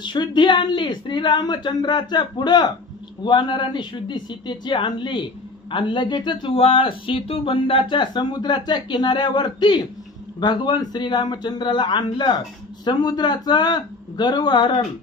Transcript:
शुद्धी आणली. श्रीरामचंद्राच्या पुढं वानरांनी शुद्धी सीतेची आणली आणि लगेचच वाळ सेतुबंधाच्या समुद्राच्या किनाऱ्यावरती भगवान श्रीरामचंद्राला आणलं. समुद्राचं गर्वहरण.